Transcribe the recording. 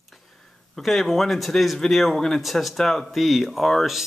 Okay everyone, in today's video we're going to test out the